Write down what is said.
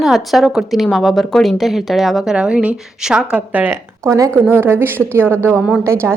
10,000 ಕೊಡ್ತೀನಿ ಮಾವ, ಬರ್ಕೊಳ್ಳಿ ಅಂತ ಹೇಳ್ತಾಳೆ. ಆವಾಗ ರೋಹಿಣಿ ಶಾಕ್ ಆಗ್ತಾಳೆ. ಕೊನೆಗೂ ರವಿ ಶ್ರುತಿ ಅವರದ್ದು ಅಮೌಂಟೇ ಜಾಸ್ತಿ.